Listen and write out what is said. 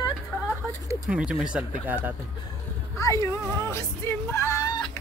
Medyo may saltik ata ito. Ayos, di ba?